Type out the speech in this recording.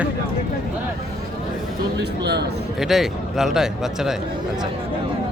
40 plus. এটাই লালটাই বাচ্চাটাই। আচ্ছা।